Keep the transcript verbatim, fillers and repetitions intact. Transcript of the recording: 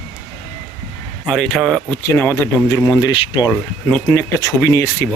আর এটা হচ্ছে আমাদের ডোমজুড় মন্দিরের স্টল। নতুন একটা ছবি নিয়ে এসেছি।